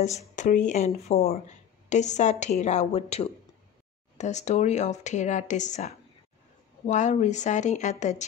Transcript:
3 and 4. Tissa Thera Vatthu. The story of Thera Tissa. While residing at the